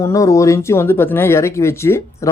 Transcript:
இன்னொரு 1 இன்ச்சு வந்து பார்த்தீங்கன்னா இறக்கி வச்சு.